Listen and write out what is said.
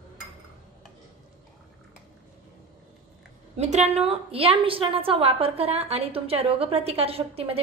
मित्रांनो, या मिश्रणाचा वापर करा आणि तुमच्या रोगप्रतिकारशक्तीमध्ये.